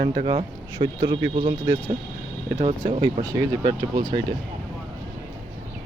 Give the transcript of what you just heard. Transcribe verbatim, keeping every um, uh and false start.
টাকা সত্তর রুপি পর্যন্ত দিচ্ছে। এটা হচ্ছে ওই পাশে, ওই যে পেট্রাপোল সাইডে।